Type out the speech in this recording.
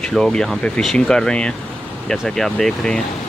कुछ लोग यहाँ पे फ़िशिंग कर रहे हैं, जैसा कि आप देख रहे हैं।